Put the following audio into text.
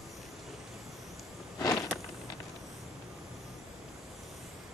(no speech)